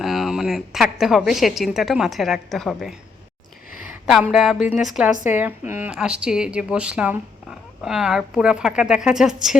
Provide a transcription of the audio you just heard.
মানে থাকতে হবে, সে চিন্তাটা মাথায় রাখতে হবে। তা আমরা বিজনেস ক্লাসে আসছি, যে বসলাম, আর পুরা ফাঁকা দেখা যাচ্ছে।